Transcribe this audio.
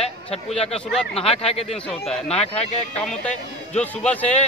छठ पूजा का शुरुआत नहा खाए के दिन से होता है। नहा खाए के काम होता है जो सुबह से।